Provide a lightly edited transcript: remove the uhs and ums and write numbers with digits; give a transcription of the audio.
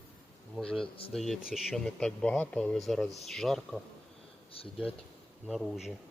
Може, здається, що не так багато, але зараз жарко, сидять наружі.